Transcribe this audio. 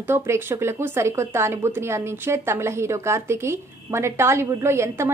ప్రేక్షకులకు సరికొత్త అనుభూతిని అందించే తమిళ హీరో కార్తీకి మన టాలీవుడ్ లో ఎంత.